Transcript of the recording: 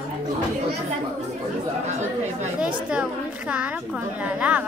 Questo è un vulcano con la lava.